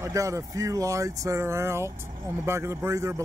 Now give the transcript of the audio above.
I got a few lights that are out on the back of the breather, but